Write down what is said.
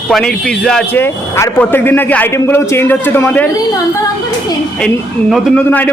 পনির pizza আছে। আর প্রত্যেক দিন নাকি আইটেমগুলোও চেঞ্জ হচ্ছে তোমাদের? দুদিন অন্তর অন্তরই চেঞ্জ। এই নতুন নতুন আইটেম।